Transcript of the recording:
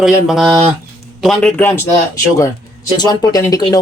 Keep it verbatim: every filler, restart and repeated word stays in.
Yan, mga two hundred grams na sugar. Since one fourth yan, hindi ko